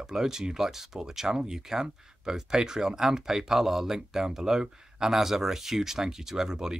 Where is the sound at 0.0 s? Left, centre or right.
Centre.